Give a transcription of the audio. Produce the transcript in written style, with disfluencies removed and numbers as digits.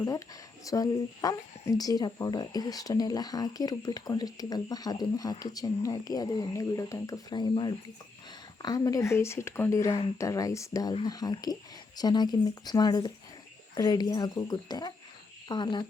ಸ್ವಲ್ಪ ಜೀರಾ ಪೌಡರ್, ಇಷ್ಟನ್ನೆಲ್ಲ ಹಾಕಿ ರುಬ್ಬಿಟ್ಕೊಂಡಿರ್ತೀವಲ್ವ, ಅದನ್ನು ಹಾಕಿ ಚೆನ್ನಾಗಿ ಅದು ಎಣ್ಣೆ ಬಿಡೋ ತನಕ ಫ್ರೈ ಮಾಡಬೇಕು. ಆಮೇಲೆ ಬೇಯಿಸಿಟ್ಕೊಂಡಿರೋ ಅಂಥ ರೈಸ್ ದಾಲ್ನ ಹಾಕಿ ಚೆನ್ನಾಗಿ ಮಿಕ್ಸ್ ಮಾಡಿದ್ರೆ ರೆಡಿ ಆಗೋಗುತ್ತೆ ಪಾಲಕ್.